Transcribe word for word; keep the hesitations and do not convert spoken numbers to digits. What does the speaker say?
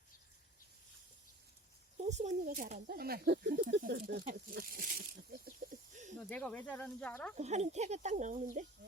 홍수 언니가 잘한다. 너 내가 왜 잘하는 줄 알아? 그 하는 태가 딱 나오는데.